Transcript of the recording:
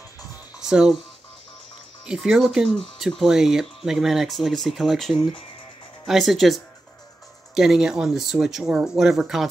So, if you're looking to play Mega Man X Legacy Kollection, I suggest getting it on the Switch or whatever console.